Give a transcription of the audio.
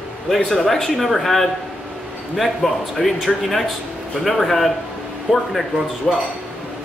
Like I said, I've actually never had neck bones. I've eaten turkey necks, but never had pork neck bones as well.